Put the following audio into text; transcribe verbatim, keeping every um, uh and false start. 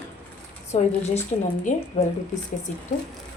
So ಇದು just ನನಗೆ twelve ರುಪೀಸ್ಗೆ ಸಿಕ್ತು.